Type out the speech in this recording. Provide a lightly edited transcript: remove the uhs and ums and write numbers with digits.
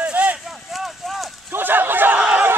Go.